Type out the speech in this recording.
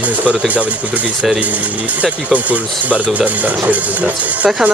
Sporo tych zawodników drugiej serii i taki konkurs bardzo udany dla naszej reprezentacji.